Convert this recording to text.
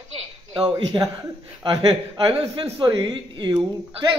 Oh, yeah. I not feel sorry. You take.